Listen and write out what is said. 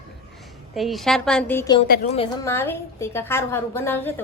તો એ 4-5 દી કે હું તારી રૂમે જમવા આવી તો એ કાંઈક સારું સારું બનાવજે તો.